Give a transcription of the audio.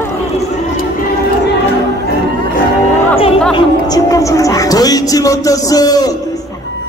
짜릿한 주가 조작. 도이치모터스.